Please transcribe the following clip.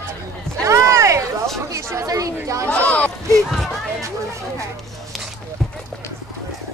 Nice! Okay, she was already done. Okay.